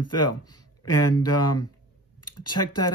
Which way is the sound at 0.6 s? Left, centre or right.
Left.